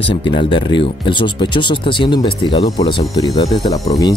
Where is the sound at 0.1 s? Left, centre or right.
Centre.